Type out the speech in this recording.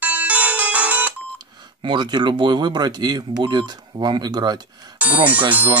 Можете любой выбрать, и будет вам играть. Громкость звонка.